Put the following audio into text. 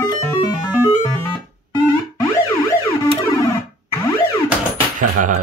Haha,